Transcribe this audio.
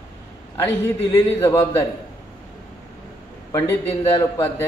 आणि ही दिलेली जबाबदारी पंडित दीनदयाल उपाध्याय.